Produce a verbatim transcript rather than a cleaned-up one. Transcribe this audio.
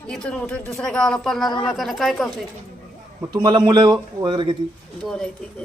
इथून उठून दुसऱ्या गावाला पडणार लोकांना काय करतोय? मग तुम्हाला मुलं वगैरे किती? दोन आहे ते.